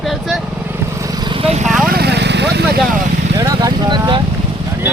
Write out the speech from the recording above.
છે. કઈ ખાવાનું ભાઈ, બહુ જ મજા આવે. હેડો, ગાડી.